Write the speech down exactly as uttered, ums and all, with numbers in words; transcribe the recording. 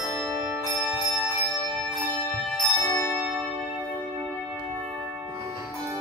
(no speech)